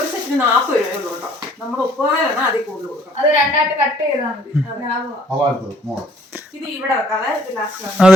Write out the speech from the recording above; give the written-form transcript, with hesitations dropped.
ഒരു സെറ്റിന് 40 രൂപയുള്ളൂ കേട്ടോ. നമ്മുടെ ഉപ്പുകാരാണ് അതിൽ കൂടുതൽ കൊടുക്കണം. അത് രണ്ടായിട്ട് കട്ട് ചെയ്താൽ മതി, ലാഭമാ. അവ അടുത്തത് മോള്. ഇത് ഇവിടെ വെക്കാതെ, ഇത് ലാസ്റ്റ്.